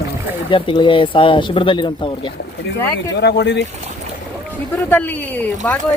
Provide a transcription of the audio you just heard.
ವಿದ್ಯಾರ್ಥಿಗಳಿಗೆ ಶಿಬಿರದಲ್ಲಿರುವಂಥವ್ರಿಗೆ. ಶಿಬಿರದಲ್ಲಿ.